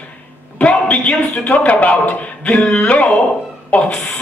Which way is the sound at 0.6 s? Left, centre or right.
Left.